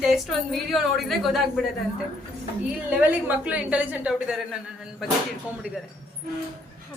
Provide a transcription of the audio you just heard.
Just ಒಂದು video ನೋಡಿದ್ರೆ ಗೊತ್ತಾಗ್ಬಿಡೋದಂತೆ. ಈ ಲೆವೆಲಿಗೆ ಮಕ್ಕಳು ಇಂಟೆಲಿಜೆಂಟ್ ಆಗ್ಬಿಟ್ಟಿದ್ದಾರೆ, ನನ್ನ ಬಗ್ಗೆ ತಿಳ್ಕೊಂಡ್ಬಿಟ್ಟಿದ್ದಾರೆ.